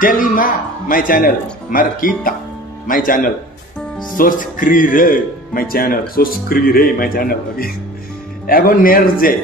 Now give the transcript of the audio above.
Selima, my channel. Markita, my channel. Soskriere, my channel. Soskriere, my channel. Okay. Ebonerze.